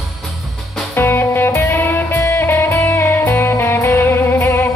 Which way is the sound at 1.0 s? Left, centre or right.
Left.